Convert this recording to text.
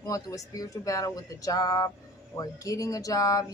Going through a spiritual battle with a job or getting a job.